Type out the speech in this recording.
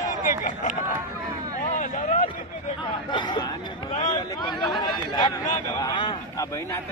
अब।